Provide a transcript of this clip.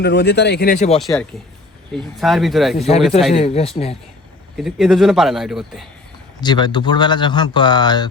রোদে তারা এখানে এসে বসে আর কি, এই ছায়ার ভিতরে আর কি, জঙ্গলের সাইডে। রেস্ট নেয় আর কি। কিন্তু এদের জন্য পারে না এটা করতে। জি ভাই, দুপুরবেলা যখন।